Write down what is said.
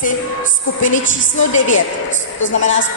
Skupiny číslo 9, to znamená.